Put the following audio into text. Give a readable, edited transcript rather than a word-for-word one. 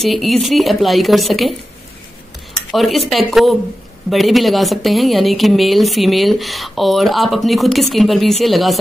इसे easily apply कर सकें। और इस पैक को बड़े भी लगा सकते हैं, यानी कि मेल फीमेल, और आप अपनी खुद की स्किन पर भी इसे लगा सकते।